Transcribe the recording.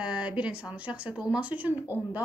Bir insanın şəxsiyyəti olması üçün onda